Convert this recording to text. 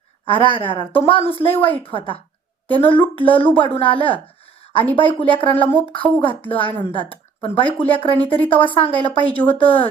अरे अरे अरे, तो माणूस लय वाईट होता. त्यानं लुटलं, लुबाडून आलं आणि बायको लेकरांना मोप खाऊ घातलं आनंदात. पण बायको लेकरांनी तरी तेव्हा सांगायला पाहिजे होतं.